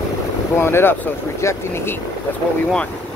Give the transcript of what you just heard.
Blowing it up so it's rejecting the heat. That's what we want.